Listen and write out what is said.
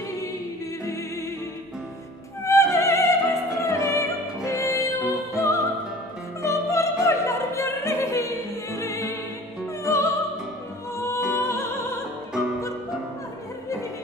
Ridere. Che vedo estraneo io vo pur burlarmi e ridere, vo pur burlarmi e ridere.